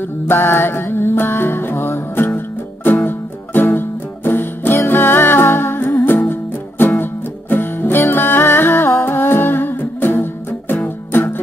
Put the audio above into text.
Goodbye in my heart, in my heart, in my heart.